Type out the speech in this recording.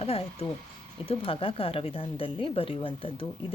ಆಯಿತು. ಇದು ಭಾಗಾಕಾರ ವಿಧಾನದಲ್ಲಿ ಬರೆಯುವಂಥದ್ದು.